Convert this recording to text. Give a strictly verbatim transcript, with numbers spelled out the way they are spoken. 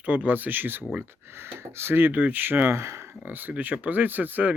сто двадцять шість вольт. Слідуюча, слідуюча позиція — це.